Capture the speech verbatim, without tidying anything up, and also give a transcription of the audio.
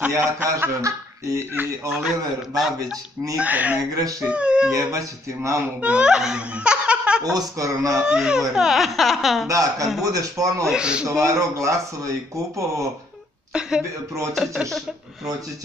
Ja kažem, i, i Oliver Babić nikad ne greši, jebaće ti mamu u Beograđani. Uskoro na izborima. Da, kad budeš ponovo pretovarao glasove i kupovo, proći ćeš, proći ćeš.